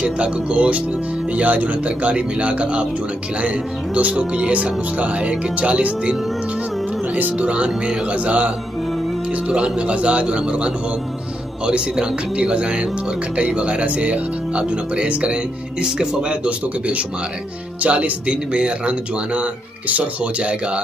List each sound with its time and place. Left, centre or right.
0.0 s speech: right
7.3 s speech: right
9.5 s a man's voice: right
15.8 s speech: right
16.4 s speech: right